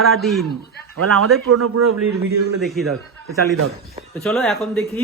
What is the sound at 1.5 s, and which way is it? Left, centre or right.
Speech, right.